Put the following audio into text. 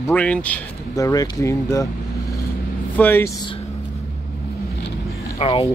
Branch directly in the face. Ow.